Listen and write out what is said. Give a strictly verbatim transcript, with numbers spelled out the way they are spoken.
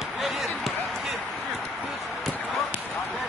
Bir, iki, üç, dört, beş.